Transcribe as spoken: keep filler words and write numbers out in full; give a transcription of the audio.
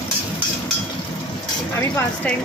আমি first time.